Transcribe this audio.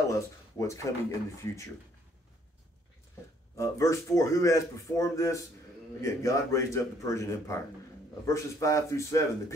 Us what's coming in the future. Verse 4, who has performed this? Again, God raised up the Persian Empire. Verses 5 through 7, the